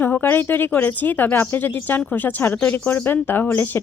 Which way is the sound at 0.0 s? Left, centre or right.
Left.